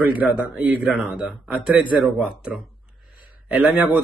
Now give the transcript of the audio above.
Il Granada a 3,04. È la mia quota.